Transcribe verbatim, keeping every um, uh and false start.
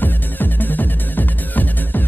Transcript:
(no speech)